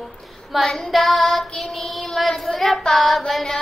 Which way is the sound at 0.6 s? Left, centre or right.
Centre.